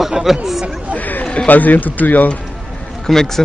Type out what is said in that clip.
Fazem um tutorial como é que se